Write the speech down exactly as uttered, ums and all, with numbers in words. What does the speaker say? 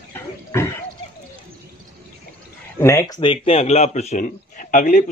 Next देखते हैं अगला प्रश्न। अगले।